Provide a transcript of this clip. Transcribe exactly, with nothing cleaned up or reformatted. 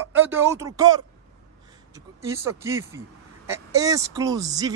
É de outro cara. Isso aqui, fi, é exclusivo.